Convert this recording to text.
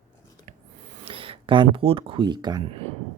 การพูดคุยกัน